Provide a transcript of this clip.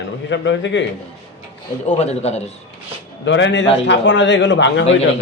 হিসাবটা হয়েছে কি, এই যে ওবায়দুল কাদেরের ধরেন এই যে স্থাপনা যেগুলো ভাঙা হইতেছে।